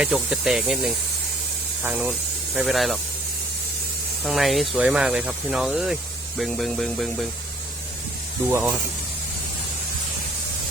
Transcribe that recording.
ระจกจะแตกนิดนึง ทางนู้นไม่เป็นไรหรอก ข้างในนี่สวยมากเลยครับพี่น้องเอ้ยเบิงเบิงเบิงเบิงเบิง ดูเอาครับ